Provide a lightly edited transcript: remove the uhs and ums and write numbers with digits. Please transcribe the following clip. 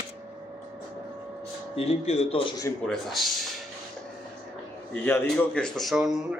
Y limpio de todas sus impurezas. Y ya digo que estos son